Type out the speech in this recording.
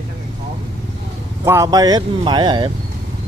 Qua bay hết máy hả em?